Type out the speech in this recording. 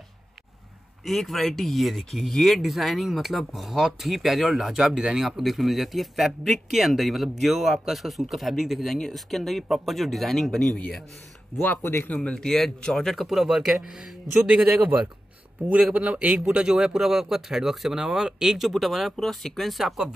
एक वैरायटी ये देखिए, ये डिज़ाइनिंग मतलब बहुत ही प्यारी और लाजवाब डिज़ाइनिंग आपको देखने को मिल जाती है। फैब्रिक के अंदर ही, मतलब जो आपका इसका सूट का फैब्रिक देखे जाएंगे उसके अंदर ही प्रॉपर जो डिज़ाइनिंग बनी हुई है वो आपको देखने को मिलती है। जॉर्जेट का पूरा वर्क है, जो देखा जाएगा वर्क पूरे का मतलब एक बूटा जो है पूरा आपका थ्रेड वर्क से बना हुआ है और एक जो बूटा बना है पूरा सीक्वेंस से आपका।